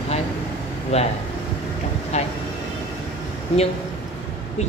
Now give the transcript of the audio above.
Thai và trong thai. Nhưng quý.